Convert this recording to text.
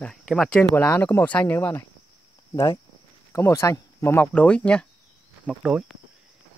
Đây, cái mặt trên của lá nó có màu xanh này các bạn này. Đấy, có màu xanh, mà mọc đối nhá, mọc đối.